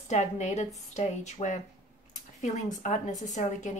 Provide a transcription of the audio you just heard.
Stagnated stage where feelings aren't necessarily getting